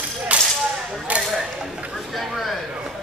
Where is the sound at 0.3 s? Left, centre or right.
Right.